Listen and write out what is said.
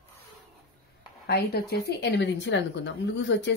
Height వచ్చేసి 8 ఇంచులు అనుకుందాం. లూజ్ వచ్చేసి